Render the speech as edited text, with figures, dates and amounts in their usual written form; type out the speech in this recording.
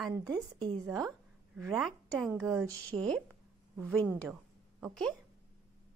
And this is a rectangle shape window. Okay.